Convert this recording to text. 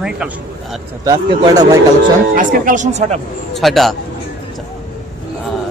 ভাই কালেকশন। আচ্ছা, তো আজকে কয়টা ভাই কালেকশন? আজকের কালেকশন 6টা। 6টা। আচ্ছা।